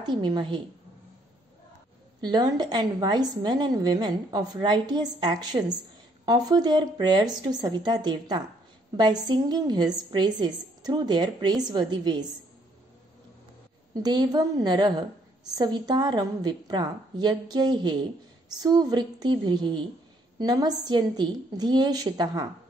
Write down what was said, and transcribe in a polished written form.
Mimahe. Learned and wise men and women of righteous actions offer their prayers to Savita Devta by singing his praises through their praiseworthy ways. Devam Narah Savitaram Vipra Yagyaihe Suvriktibhihi Namasyanti Dhiyeshitaha.